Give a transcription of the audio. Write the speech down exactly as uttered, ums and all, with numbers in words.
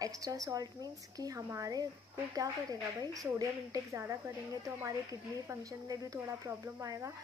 Extra salt means कि हमारे को क्या करेगा भाई, सोडियम इंटेक ज़्यादा करेंगे तो हमारे किडनी फंक्शन में भी थोड़ा प्रॉब्लम आएगा।